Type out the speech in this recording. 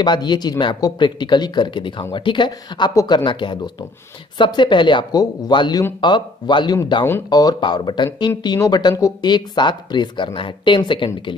बाद ये चीज मैं आपको प्रैक्टिकली करके दिखाऊंगा, ठीक है। आपको करना क्या है दोस्तों, सबसे पहले आपको volume up, volume down और पावर बटन, इन तीनों बटन को एक साथ प्रेस करना है 10 सेकंड के लिए।